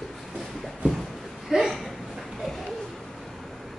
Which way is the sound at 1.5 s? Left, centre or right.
Centre.